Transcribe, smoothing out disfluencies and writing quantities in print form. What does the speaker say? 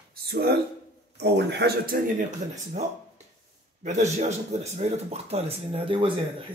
السؤال أو الحاجة الثانية اللي نقدر نحسبها بعدا GH نقدر نحسبها إلا طبقت طالس، لأن هذا يوازي هذا.